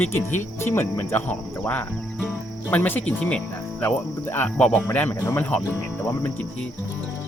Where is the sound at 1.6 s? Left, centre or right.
Left.